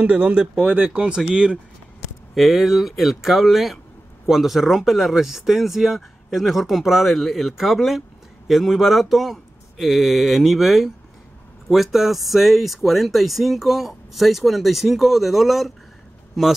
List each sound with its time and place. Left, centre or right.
0.0 s speech: right
0.6 s speech: right
0.8 s speech: centre
2.3 s speech: centre